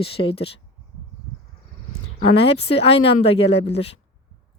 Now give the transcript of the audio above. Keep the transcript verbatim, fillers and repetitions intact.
Şeydir. Hani hepsi aynı anda gelebilir.